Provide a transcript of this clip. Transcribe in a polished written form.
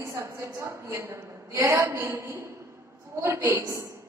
Subsets of real number. There are mainly four ways.